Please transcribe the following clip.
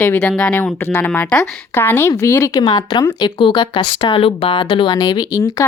విధంగానే ఉంటుందన్నమాట. కానీ వీరికి మాత్రం ఎక్కువగా కష్టాలు, బాధలు అనేవి ఇంకా